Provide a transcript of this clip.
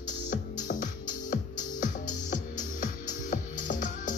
(no speech)